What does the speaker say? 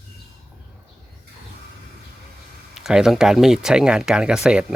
ใครต้องการมีดใช้งานการเกษตร